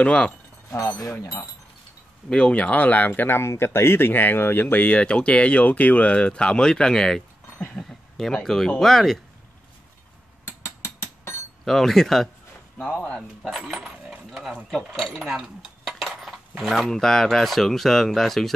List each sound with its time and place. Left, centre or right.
0.0 s speech: centre
0.7 s speech: left
2.2 s speech: centre
11.0 s a sound: left
11.6 s speech: centre
13.7 s speech: centre
15.3 s cutlery: centre